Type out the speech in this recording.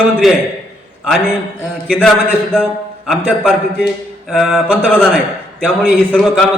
मुख्यमंत्री आहे आणि केंद्रामध्ये सुद्धा आमच्याच पार्टीचे पंतप्रधान आहेत. त्यामुळे ही सर्व कामं.